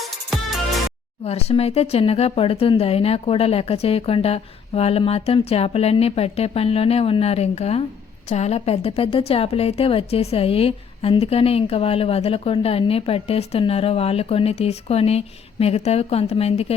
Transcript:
వర్షం అయితే చిన్నగా పడుతుంది, అయినా కూడా లెక్క చేయకుండా వాళ్ళు మాత్రం చేపలన్నీ పట్టే పనిలోనే ఉన్నారు. ఇంకా చాలా పెద్ద పెద్ద చేపలు అయితే వచ్చేసాయి. అందుకనే ఇంకా వాళ్ళు వదలకుండా అన్నీ పట్టేస్తున్నారు. వాళ్ళు కొన్ని తీసుకొని మిగతావి కొంతమందికి.